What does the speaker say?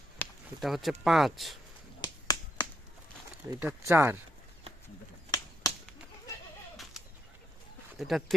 এটা হচ্ছে 5, এটা 4, এটা।